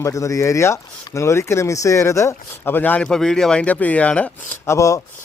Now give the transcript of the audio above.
പറ്റുന്നൊരു ഏരിയ നിങ്ങൾ ഒരിക്കലും മിസ് ചെയ്യരുത്. അപ്പോൾ ഞാനിപ്പോൾ video wind up ചെയ്യുകയാണ്. അപ്പോൾ.